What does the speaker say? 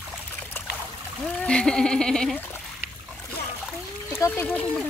Ikaw, tigo din.